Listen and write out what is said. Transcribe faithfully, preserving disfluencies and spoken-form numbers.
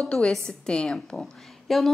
Esse tempo. Eu não